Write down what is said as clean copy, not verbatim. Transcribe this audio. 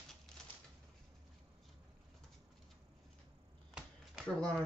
Triple down.